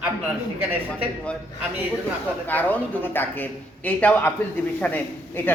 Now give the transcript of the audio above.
আপনারা সেখানে এসেছেন। আমি এই জন্য কারণ যদি থাকে, এইটাও আপিল ডিভিশনে এটা।